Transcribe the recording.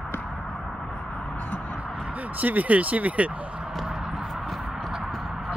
11, 11.